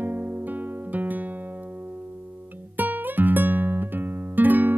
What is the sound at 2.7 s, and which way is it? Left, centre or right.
Music, right.